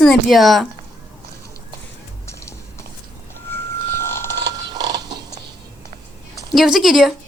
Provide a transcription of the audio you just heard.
Hep ya. Yaratık geliyor.